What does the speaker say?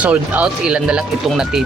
Sold out, ilan na lang itong natitira.